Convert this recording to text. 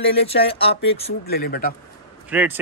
ले ले चाहे आप एक सूट ले लें बेटा, रेट।